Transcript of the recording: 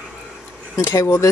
Okay, well, this